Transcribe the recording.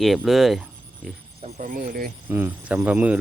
เก็บเลย สำฝ่ามือเลย สำฝ่ามือ.